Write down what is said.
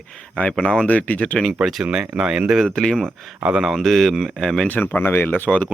இப்போ நான் வந்து டீச்சர் ட்ரைனிங் படிச்சிருந்தேன். நான் எந்த விதத்துலேயும் அதை நான் வந்து மென்ஷன் பண்ணவே இல்லை. ஸோ அதுக்கு.